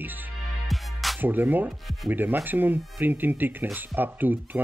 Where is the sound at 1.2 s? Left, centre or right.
Right.